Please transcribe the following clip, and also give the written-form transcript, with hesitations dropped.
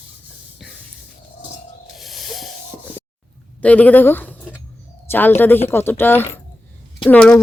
তো এদিকে দেখো চালটা দেখি কতটা নরম।